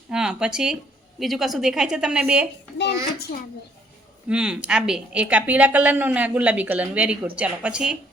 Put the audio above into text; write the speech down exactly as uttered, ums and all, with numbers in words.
હા, પછી બીજું કશું દેખાય છે તમને બે? હમ આ બે, એક આ પીળા કલરનું ને આ ગુલાબી કલરનું. વેરી ગુડ, ચાલો પછી.